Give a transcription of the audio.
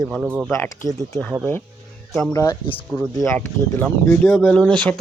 ভালোভাবে আটকে দিতে হবে। তো আমরা স্ক্রু দিয়ে আটকে দিলাম। ভিডিও বেলুনের সাথে।